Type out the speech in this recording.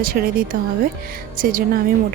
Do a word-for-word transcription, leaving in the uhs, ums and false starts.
ছেড়ে দিতে হবে, সেজন্য আমি।